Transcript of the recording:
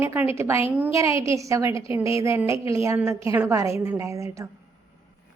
കണ്ടിട്ട് ഭയങ്കരമായിട്ട് ഇഷ്ടപ്പെട്ടിട്ടുണ്ട്. ഇത് എന്റെ കിളിയാന്നൊക്കെയാണ് പറയുന്നുണ്ടായത് കേട്ടോ.